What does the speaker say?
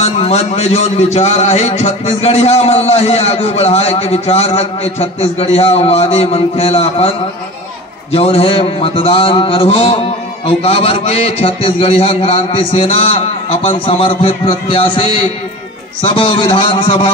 मन में जो विचार आई छत्तीसगढ़िया मल्ला ही आगू बढ़ाए के विचार रख के छत्तीसगढ़िया वादी मनखेला अपन जौन है मतदान करो। और काबर के छत्तीसगढ़िया क्रांति सेना अपन समर्थित प्रत्याशी सबो विधानसभा।